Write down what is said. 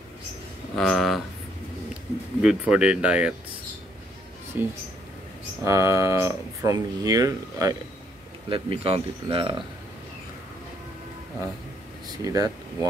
Good for their diets. See, from here, let me count it. See that?